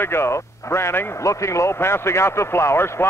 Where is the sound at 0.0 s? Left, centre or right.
Left.